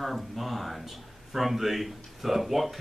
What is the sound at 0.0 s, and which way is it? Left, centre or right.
Speech, centre.